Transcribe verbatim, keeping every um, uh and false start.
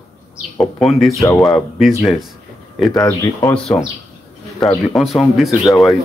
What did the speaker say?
Upon this our business. It has been awesome. It has been awesome. This is our.